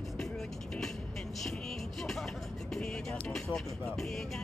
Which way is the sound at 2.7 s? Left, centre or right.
Centre.